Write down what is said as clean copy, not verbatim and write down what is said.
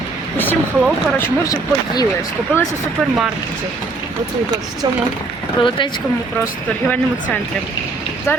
Усім hello, коротше, ми вже поїли, скупилися в супермаркеті. Отут, от, в цьому велетенському просто торгівельному центрі. Зараз.